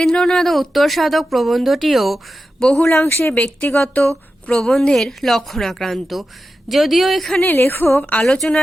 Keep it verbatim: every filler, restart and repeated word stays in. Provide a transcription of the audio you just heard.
রবীন্দ্রনাথ ও উত্তর সাধক প্রবন্ধটিও বহুলাংশে ব্যক্তিগত প্রবন্ধের লক্ষণাক্রান্ত, যদিও এখানে লেখক আলোচনা।